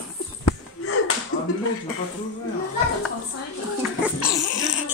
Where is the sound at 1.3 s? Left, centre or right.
Left.